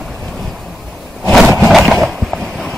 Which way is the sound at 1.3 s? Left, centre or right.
Centre.